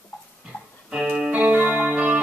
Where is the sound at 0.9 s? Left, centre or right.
Centre.